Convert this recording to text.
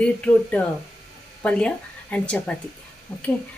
Beetroot ಪಲ್ಯ and chapati. Okay.